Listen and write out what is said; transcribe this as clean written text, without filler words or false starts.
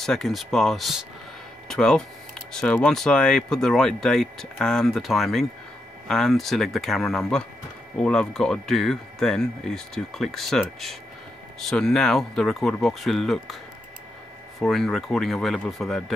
Seconds past 12. So once I put the right date and the timing and select the camera number, all I've got to do then is to click search. So now the Recordbox will look for any recording available for that